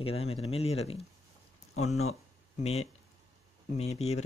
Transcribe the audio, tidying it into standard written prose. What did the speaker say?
ඒක තමයි මෙතන මේ ලියලා තියෙන්නේ. ඔන්න මේ පියවර.